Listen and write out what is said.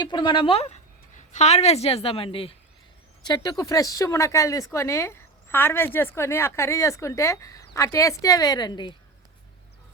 ఇప్పుడు మనము హార్వెస్ట్ చేద్దామండి. చెట్టుకు ఫ్రెష్ మునక్కాయలు తీసుకొని హార్వెస్ట్ చేసుకొని ఆ కర్రీ చేసుకుంటే ఆ టేస్టే వేరండి.